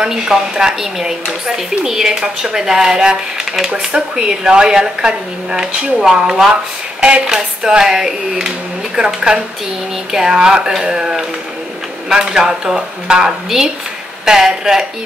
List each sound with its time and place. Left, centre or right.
0.0 s speech: centre
7.0 s speech: right